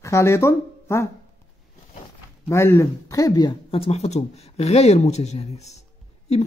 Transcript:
خليط ها معلم، très bien، انت حفظتهم، غير متجانس.